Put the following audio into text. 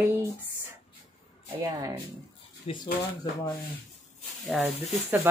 Grapes. Ayan. This one, sa mga Yeah, this is sa.